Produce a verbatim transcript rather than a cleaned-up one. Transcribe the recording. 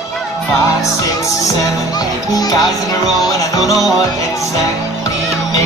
Five, six, seven, eight guys in a row, and I don't know what exactly.